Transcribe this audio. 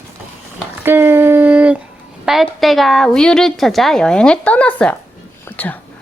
끝. 빨대가 우유를 찾아 여행을 떠났어요. 그쵸?